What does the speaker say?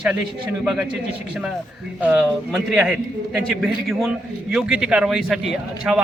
शालेय शिक्षण विभागाचे जे शिक्षण मंत्री आहेत त्यांची भेट घेऊन योग्य ती कारवाईसाठी छावा.